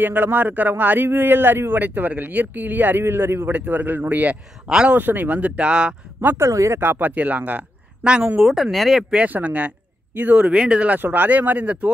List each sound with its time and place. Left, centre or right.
0.0 s a man's voice: right
4.6 s speech: centre
4.9 s a man's voice: right
5.6 s speech: centre
6.3 s speech: right
6.8 s a man's voice: right
8.2 s a man's voice: right
8.5 s speech: centre
9.1 s speech: right